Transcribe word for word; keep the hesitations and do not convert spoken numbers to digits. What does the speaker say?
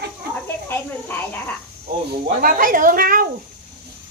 Cái em mình xài đó. Ôi quá. Mà thấy đường không?